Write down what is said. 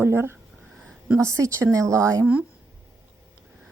Колір насичений лайм.